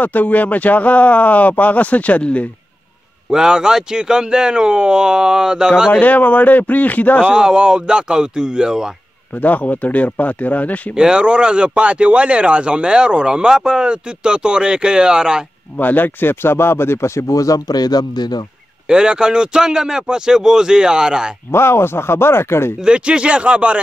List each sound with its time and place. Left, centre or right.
0.0 s speech: left
3.3 s speech: centre
5.9 s speech: left
7.2 s speech: centre
9.4 s speech: left
11.0 s speech: centre
15.8 s speech: left
18.9 s speech: centre
21.5 s speech: left
22.8 s speech: centre